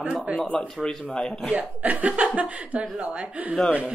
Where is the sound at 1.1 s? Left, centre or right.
Centre.